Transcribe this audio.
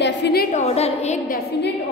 Definite order, एक definite.